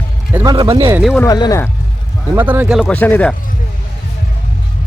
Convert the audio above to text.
ಯಜಮಾನ್ರೆ ಬನ್ನಿ ನೀವು ಅಲ್ಲೇನೆ, ನಿಮ್ಮ ಹತ್ರನೇ ಕೆಲವು ಕ್ವಶನ್ ಇದೆ.